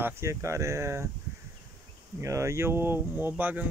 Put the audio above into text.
Fiecare, eu o bag în